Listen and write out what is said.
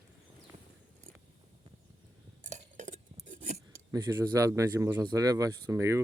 Myślę, że zaraz będzie można zalewać, w sumie już.